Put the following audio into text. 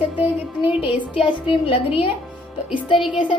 सकते हैं कितनी tasty ice cream लग रही है। तो इस तरीके से।